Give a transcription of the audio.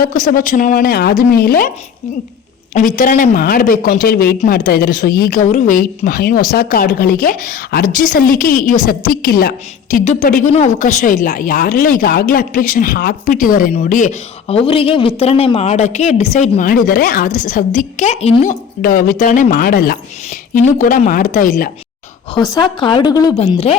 ಲೋಕಸಭಾ ಚುನಾವಣೆ ಆದಮೇಲೆ ವಿತರಣೆ ಮಾಡಬೇಕು ಅಂತೇಳಿ ವೆಯ್ಟ್ ಮಾಡ್ತಾ ಇದ್ದಾರೆ. ಸೊ ಈಗ ಅವರು ವೆಯ್ಟ್, ಏನು ಹೊಸ ಕಾರ್ಡ್ಗಳಿಗೆ ಅರ್ಜಿ ಸಲ್ಲಿಕೆ ಈಗ ಸದ್ಯಕ್ಕಿಲ್ಲ, ತಿದ್ದುಪಡಿಗೂ ಅವಕಾಶ ಇಲ್ಲ. ಯಾರೆಲ್ಲ ಈಗಾಗಲೇ ಅಪ್ಲಿಕೇಶನ್ ಹಾಕ್ಬಿಟ್ಟಿದ್ದಾರೆ ನೋಡಿ, ಅವರಿಗೆ ವಿತರಣೆ ಮಾಡೋಕ್ಕೆ ಡಿಸೈಡ್ ಮಾಡಿದ್ದಾರೆ. ಆದರೆ ಸದ್ಯಕ್ಕೆ ಇನ್ನೂ ವಿತರಣೆ ಮಾಡಲ್ಲ, ಇನ್ನೂ ಕೂಡ ಮಾಡ್ತಾ ಇಲ್ಲ. ಹೊಸ ಕಾರ್ಡುಗಳು ಬಂದರೆ.